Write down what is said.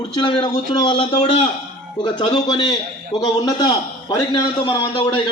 కుర్చీల మీద కూర్చున్న వాళ్ళంతా కూడా ఒక చదువుకొని ఒక ఉన్నత పరిజ్ఞానంతో మనమంతా కూడా.